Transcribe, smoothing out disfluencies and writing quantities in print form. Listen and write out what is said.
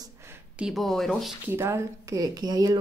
Tipo Eroski y tal, que hay en los